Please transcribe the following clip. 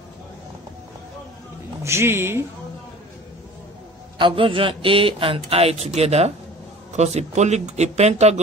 G, I'm going to join A and I together because a pentagon.